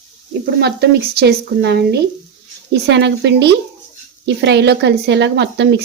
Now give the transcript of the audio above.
ఇప్పుడు మొత్తం మిక్స్ చేసుకుందామండి. ఈ శనగపిండి ఈ ఫ్రైలో కలిసేలాగా మొత్తం మిక్స్.